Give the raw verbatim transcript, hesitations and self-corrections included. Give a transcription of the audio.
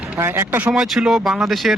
একটা সময় ছিল বাংলাদেশের।